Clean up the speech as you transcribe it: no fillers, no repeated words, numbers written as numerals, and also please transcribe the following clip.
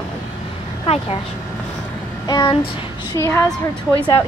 Hi, Cash. And she has her toys out.